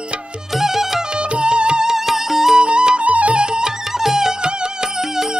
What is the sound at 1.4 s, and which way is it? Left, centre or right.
Music, right.